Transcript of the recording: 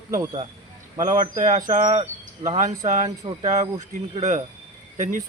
नव्हता. मला वाटतं अशा लहान सहान छोट्या गोष्टींकडं त्यांनी.